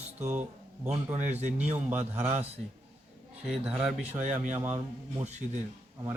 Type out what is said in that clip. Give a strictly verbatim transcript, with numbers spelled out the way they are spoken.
তো বন্টনের যে নিয়ম বা ধারা আছে, সেই ধারার বিষয়ে আমি আমার মসজিদের আমার।